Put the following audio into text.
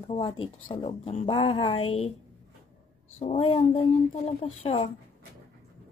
Gawa dito sa loob ng bahay. So, ayan, ganyan talaga siya.